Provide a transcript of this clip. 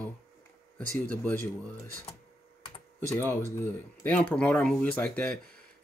Let's see what the budget was. Which they always good. They don't promote our movies like that.